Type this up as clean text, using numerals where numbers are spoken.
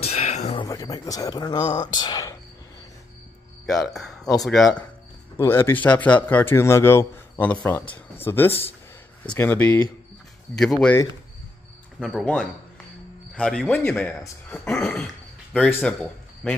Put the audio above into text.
I don't know if I can make this happen or not. Got it. Also got a little Eppy's Chop Shop cartoon logo on the front. So this is going to be giveaway number one. How do you win, you may ask? Very simple.